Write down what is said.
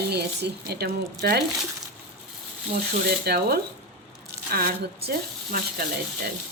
নিয়েছি, এটা মুগ ডাল, মসুরের ডাউল আর হচ্ছে মাসকালাইয়ের ডাল।